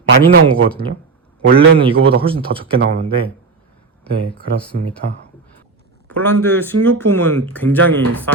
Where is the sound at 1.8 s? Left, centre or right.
Centre.